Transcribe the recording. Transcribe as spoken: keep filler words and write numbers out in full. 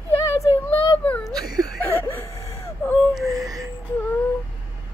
Yes, I love her. Oh, baby girl.